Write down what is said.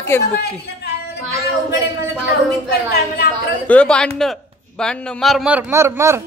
एक बुक्की. ए, भांडणं भांडणं, मार मार मार मार.